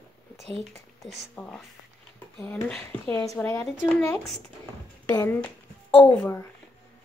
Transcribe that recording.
Take this off. And here's what I gotta do next. Bend over.